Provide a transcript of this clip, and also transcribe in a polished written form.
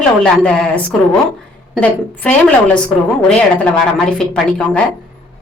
உள்ள அந்த ஸ்க்ரூவும் இந்த ஃப்ரேமில் உள்ள ஸ்க்ரூவும் ஒரே இடத்துல வர மாதிரி ஃபிட் பண்ணிக்கோங்க.